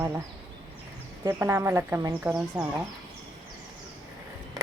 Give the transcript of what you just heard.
ते पण आम्हाला कमेंट करून सांगा.